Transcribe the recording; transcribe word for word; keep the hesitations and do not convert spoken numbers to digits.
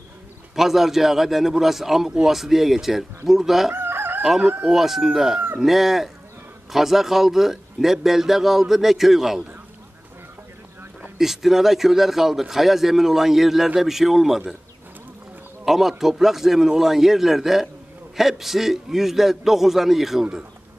Pazarcı'ya kadar burası Amuk Ovası diye geçer. Burada Amuk Ovası'nda ne kaza kaldı, ne belde kaldı, ne köy kaldı. İstinada köyler kaldı. Kaya zemin olan yerlerde bir şey olmadı. Ama toprak zemin olan yerlerde hepsi yüzde dokuzanı yıkıldı.